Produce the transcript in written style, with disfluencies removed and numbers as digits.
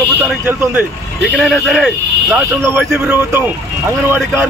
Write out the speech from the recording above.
ప్రభుత్వానికి చెల్లుతుంది. ఇకనైనా సరే రాష్ట్రంలో వైసీపీ ప్రభుత్వం అంగన్వాడీ.